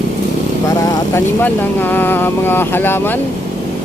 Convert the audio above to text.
Para taniman ng mga halaman.